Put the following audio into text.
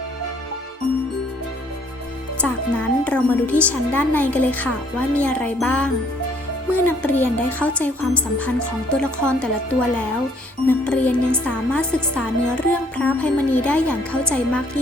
จากนั้นเรามาดูที่ชั้นด้านในกันเลยค่ะว่ามีอะไรบ้าง เมื่อนักเรียนได้เข้าใจความสัมพันธ์ของตัวละครแต่ละตัวแล้ว นักเรียนยังสามารถศึกษาเนื้อเรื่องพระอภัยมณีได้อย่างเข้าใจมากยิ่ง